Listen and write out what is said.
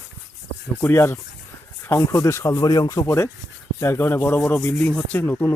ঢুকুরিয়ার সংসদের শালবাড়ি অংশ পড়ে, যার কারণে বড় বড় বিল্ডিং হচ্ছে, নতুন।